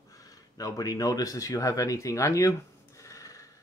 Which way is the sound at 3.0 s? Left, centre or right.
Left.